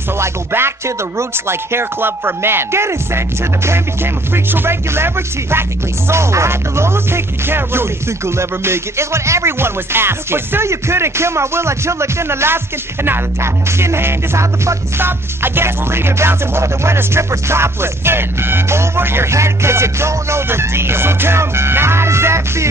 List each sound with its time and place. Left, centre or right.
0.2 s music: right